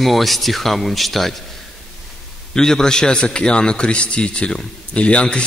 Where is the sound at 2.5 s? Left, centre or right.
Centre.